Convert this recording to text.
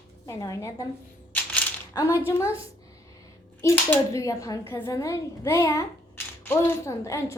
Ben oynadım. Amacımız ilk dördü yapan kazanır veya oyun sonunda en çok